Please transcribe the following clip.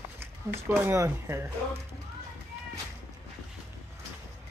What's going on here?